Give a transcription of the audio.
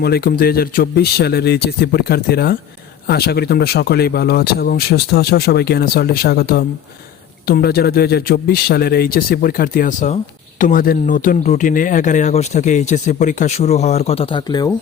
আলাইকুম 2024 সালের এইচএসসি পরীক্ষার্থীরা, আশা করি তোমরা সকলেই ভালো আছো এবং সুস্থ আছো। সবাইকে এনএসওয়ার্ল্ডে স্বাগতম। তোমরা যারা 2024 সালের এইচএসসি পরীক্ষার্থী আছো, তোমাদের নতুন রুটিনে 11 আগস্ট থেকে এইচএসসি পরীক্ষা শুরু হওয়ার কথা থাকলেও